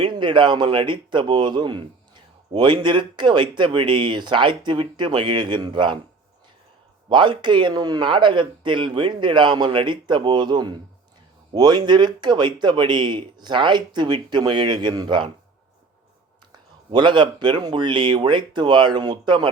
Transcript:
வீழ்ந்திடாமல் நடித்த போதும் ஓய்ந்திருக்க வைத்தபடி சாய்த்துவிட்டு மகிழ்கின்றான். வாழ்க்கை எனும் நாடகத்தில் வீழ்ந்திடாமல் நடித்த போதும் ஓய்ந்திருக்க வைத்தபடி சாய்த்து விட்டு மகிழுகின்றான். உலகப் பெரும்புள்ளி உழைத்து வாழும் உத்தம.